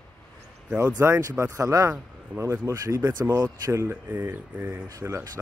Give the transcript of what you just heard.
והאות זין שבהתחלה, אמרנו אתמול שהיא בעצם האות של.